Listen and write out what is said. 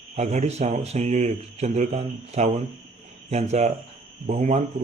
आघाडी संयोजक चंद्रकांत सावंत यांचा बहुमानपूर्वक.